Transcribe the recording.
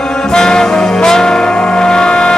(no speech)